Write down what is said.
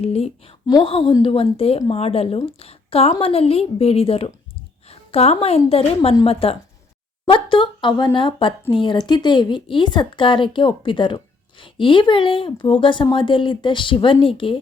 ಮೋಹ ಹೊಂದುವಂತೆ ಮಾಡಲು ಕಾಮನಲ್ಲಿ ಬೇಡಿದರು. ಕಾಮ ಎಂದರೆ ಮನ್ಮಥ. ಮತ್ತು ಅವನ ಪತ್ನಿ ರತಿದೇವಿ ಈ ಸತ್ಕಾರ್ಯಕ್ಕೆ ಒಪ್ಪಿದರು. ಈ ವೇಳೆ ಭೋಗ ಸಮಾಧಿಯಲ್ಲಿದ್ದ ಶಿವನಿಗೆ.